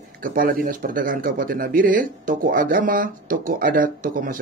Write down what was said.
Kepala Dinas Perdagangan Kabupaten Nabire, tokoh agama, tokoh adat, tokoh masyarakat.